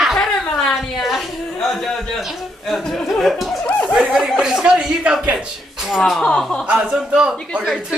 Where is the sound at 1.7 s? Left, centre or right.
Centre.